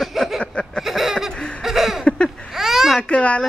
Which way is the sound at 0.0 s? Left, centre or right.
Centre.